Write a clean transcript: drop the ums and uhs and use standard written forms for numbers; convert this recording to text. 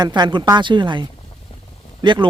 แฟนคุณป้าชื่ออะไร เรียกลุง